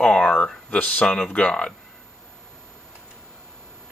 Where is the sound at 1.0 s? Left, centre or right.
Centre.